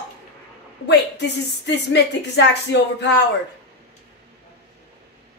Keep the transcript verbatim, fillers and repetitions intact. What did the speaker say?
Wait, this is this mythic is actually overpowered.